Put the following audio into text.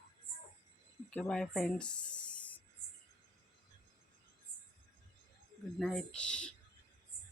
Okay, bye friends, good night.